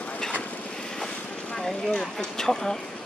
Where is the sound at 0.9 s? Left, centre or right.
Centre.